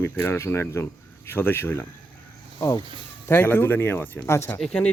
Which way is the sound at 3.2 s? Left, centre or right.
Left.